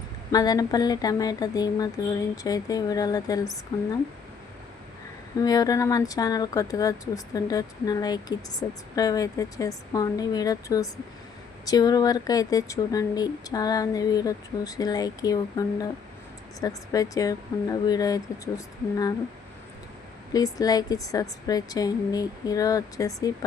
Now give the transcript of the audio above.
మదనపల్లి టమాటా దిగుమతి గురించి అయితే వీడియోలో తెలుసుకుందాం. ఎవరైనా మన ఛానల్ కొత్తగా చూస్తుంటే చిన్న లైక్ ఇచ్చి సబ్స్క్రైబ్ అయితే చేసుకోండి. వీడియో చూసి చివరి వరకు అయితే చూడండి. చాలామంది వీడియో చూసి లైక్ ఇవ్వకుండా, సబ్స్క్రైబ్ చేయకుండా వీడియో అయితే చూస్తున్నారు. ప్లీజ్ లైక్ ఇచ్చి సబ్స్క్రైబ్ చేయండి. ఈరోజు వచ్చేసి.